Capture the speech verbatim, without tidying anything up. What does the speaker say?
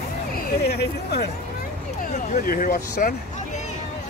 Hey, how you doing? Good, good. You here to watch the sun? Yeah.